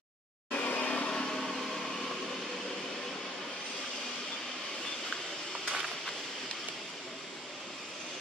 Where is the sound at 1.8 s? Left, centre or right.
Centre.